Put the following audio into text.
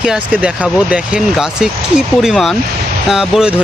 আজকে দেখাবো, দেখেন গাছে কি পরিমাণ বড়ই ধরে।